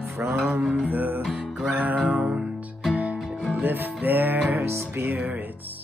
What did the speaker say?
From the ground and lift their spirits.